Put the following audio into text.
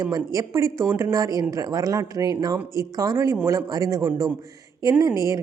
அம்மன் எப்படி தோன்றினார் என்ற வரலாற்றினை நாம் இக்காணொளி மூலம் அறிந்து கொண்டோம். என்ன நேயர்.